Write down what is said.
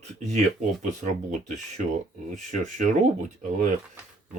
Є опис роботи, що робить, але, ну,